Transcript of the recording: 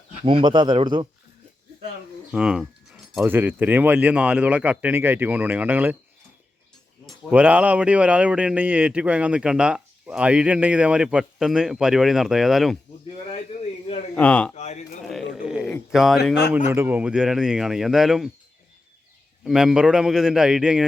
മുമ്പത്താ തരം കൊടുത്തു. ആ, അത് ശരി. ഇത്രയും വലിയ 4 തുള കട്ടണി കയറ്റിക്കൊണ്ട് പോണേ കണ്ടങ്ങൾ. ഒരാൾ അവിടെ ഒരാൾ ഇവിടെ ഉണ്ടെങ്കിൽ ഏറ്റി കുഴങ്ങാൻ നിൽക്കണ്ട. ഐഡിയ ഉണ്ടെങ്കിൽ ഇതേമാതിരി പെട്ടെന്ന് പരിപാടി നടത്താം. ഏതായാലും ആ കാര്യങ്ങൾ മുന്നോട്ട് പോകും ബുദ്ധിപരമായിട്ട് നീങ്ങുകയാണെങ്കിൽ. എന്തായാലും മെമ്പറോട് നമുക്ക് ഇതിന്റെ ഐഡിയ എങ്ങനെ.